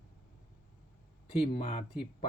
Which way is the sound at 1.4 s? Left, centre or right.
Centre.